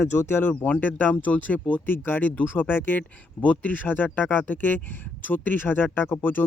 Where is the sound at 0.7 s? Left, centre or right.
Left.